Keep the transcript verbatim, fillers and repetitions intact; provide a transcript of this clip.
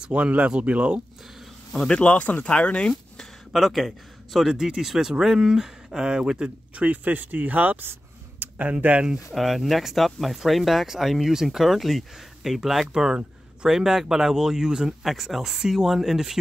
One level below. I'm a bit lost on the tire name, but okay. So the D T Swiss rim uh, with the three fifty hubs. And then uh, next up, my frame bags. I'm using currently a Blackburn frame bag, but I will use an X L C one in the future.